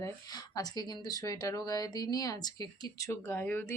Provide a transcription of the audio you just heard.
আজকে কিন্তু সোয়েটারও গায়ে দিইনি, আজকে কিচ্ছু গায়েও দিই।